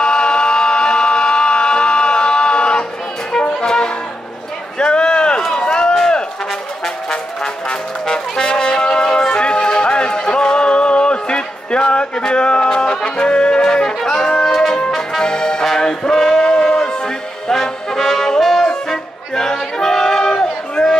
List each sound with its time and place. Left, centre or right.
0.0 s a sound: left
3.6 s music: centre
4.7 s a sound: left
5.6 s run: left
7.6 s music: left
15.0 s brass instrument: centre
15.6 s music: centre